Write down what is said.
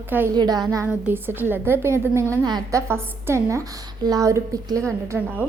കയ്യിലിടാനാണ് ഉദ്ദേശിച്ചിട്ടുള്ളത്. പിന്നെ ഇത് നിങ്ങൾ നേരത്തെ ഫസ്റ്റ് തന്നെ ഉള്ള ആ ഒരു പിക്കിൽ കണ്ടിട്ടുണ്ടാവും.